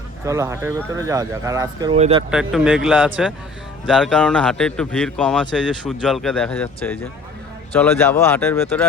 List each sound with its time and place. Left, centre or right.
0.3 s speech: centre
2.3 s speech: centre